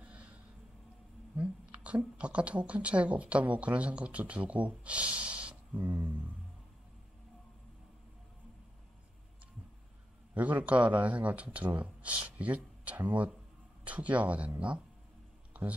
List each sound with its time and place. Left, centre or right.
0.0 s a sound: right
1.3 s whispering: right
2.1 s speech: right
5.8 s speech: right
10.3 s speech: right